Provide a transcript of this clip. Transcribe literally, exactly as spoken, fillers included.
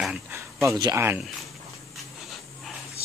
Wag dyan.